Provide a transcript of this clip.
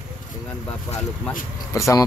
Dengan Bapak Lukman. Bersama.